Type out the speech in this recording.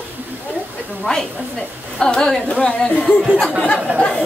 The right, wasn't it? Oh yeah, the right. Okay.